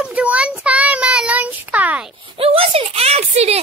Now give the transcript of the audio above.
One time at lunchtime. It was an accident.